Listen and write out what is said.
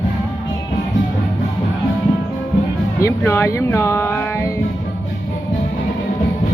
ยิ้มหน่อย ยิ้มหน่อย